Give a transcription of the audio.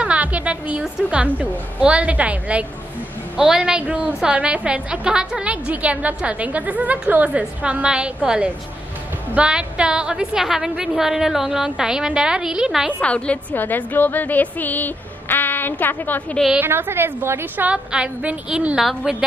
Market that we used to come to all the time, like all my groups, all my friends. I kahan chalna hai? GKM Block chalte hain, because this is the closest from my college. But obviously I haven't been here in a long, long time, and there are really nice outlets here. There's Global Desi and Cafe Coffee Day, and also there's Body Shop. I've been in love with